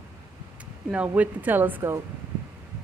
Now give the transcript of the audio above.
You know, with the telescope.